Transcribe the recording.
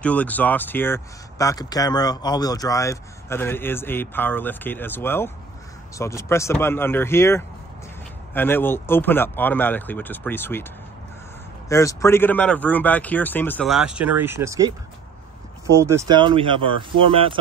Dual exhaust here, backup camera, all-wheel drive, and then it is a power liftgate as well. So I'll just press the button under here and it will open up automatically, which is pretty sweet. There's pretty good amount of room back here, same as the last generation Escape. Fold this down, we have our floor mats.